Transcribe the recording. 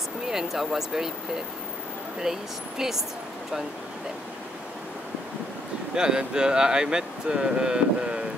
Me, and I was very pleased to join them. Yeah, and I met.